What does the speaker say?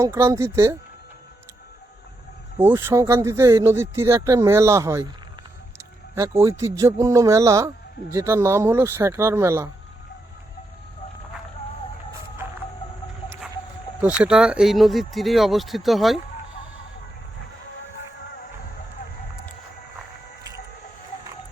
সংক্রান্তিতে, পৌষ সংক্রান্তিতে এই নদীর তীরে একটা মেলা হয়, এক ঐতিহ্যপূর্ণ মেলা, যেটার নাম হলো স্যাঁকড়ার মেলা। তো সেটা এই নদীর তীরেই অবস্থিত হয়।